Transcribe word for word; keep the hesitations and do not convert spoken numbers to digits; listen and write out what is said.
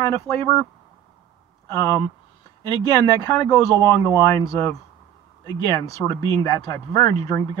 Kind of flavor. Um, and again, that kind of goes along the lines of, again, sort of being that type of energy drink, because